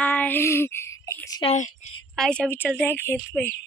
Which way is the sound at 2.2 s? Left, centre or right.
Centre.